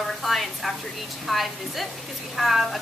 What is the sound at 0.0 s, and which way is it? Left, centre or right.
A woman's voice, centre.